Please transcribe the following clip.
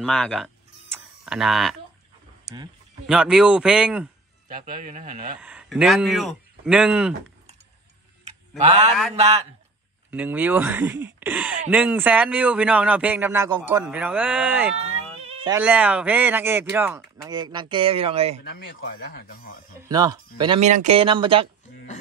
มากอะอันน่ะยอดวิวเพลง จักแล้วอยู่นะหันแล้ว หนึ่งหนึ่ง ปลา1 ล้าน หนึ่งวิว 100,000 วิวพี่น้องเนาะเพลงดำนากองก้นพี่น้องเอ้ยแสนแล้วเพลงนางเอกพี่น้องนางเอกนางเกพี่น้องเอ้ย เป็นน้ำมีข่อยแล้วหาจังหอด เนาะเป็นน้ำมีนางเกนำประจัก